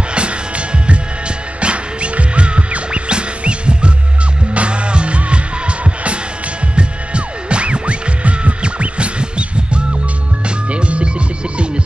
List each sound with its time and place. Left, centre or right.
1.6 s music: right
6.7 s music: right
10.7 s music: right